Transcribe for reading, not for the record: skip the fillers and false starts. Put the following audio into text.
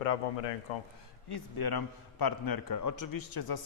Prawą ręką i zbieram partnerkę. Oczywiście.